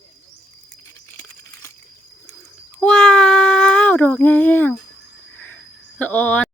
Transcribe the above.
ว้าว ดอกใหญ่แฮง สะออน